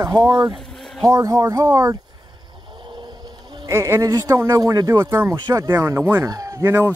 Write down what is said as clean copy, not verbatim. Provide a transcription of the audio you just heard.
Hard, hard, hard, hard. And it just don't know when to do a thermal shutdown in the winter. You know what I'm